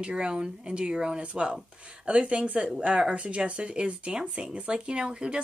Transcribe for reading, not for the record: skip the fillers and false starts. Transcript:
Your own and do your own as well. Other things that are suggested is dancing. It's like, you know, who doesn't